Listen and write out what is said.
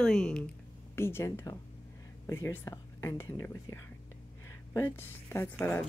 Be gentle with yourself and tender with your heart. Which, that's what I've